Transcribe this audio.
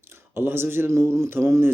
Allah Azze ve Celle nurunu tamamlayacak.